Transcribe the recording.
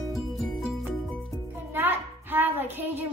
Could not have a Cajun.